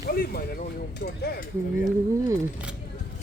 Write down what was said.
Alimmainen on jo, se on tää. อืม